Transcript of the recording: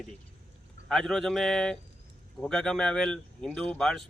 આજ રોજ અમે ઘોઘા ગામે આવેલ હિન્દુ બાળ.